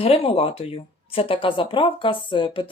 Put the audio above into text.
Гремолатою. Це така заправка з.